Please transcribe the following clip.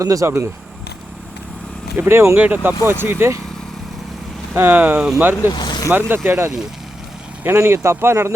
மருந்து சாப்பிடுங்க. இப்படியே உங்கள்கிட்ட தப்பை வச்சுக்கிட்டு மருந்தை தேடாதீங்க. ஏன்னா நீங்கள் தப்பாக நடந்து.